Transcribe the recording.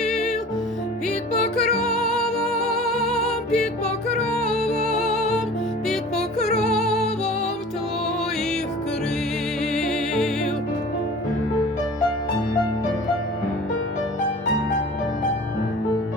Під покровом, під покровом, під покровом твоїх крил.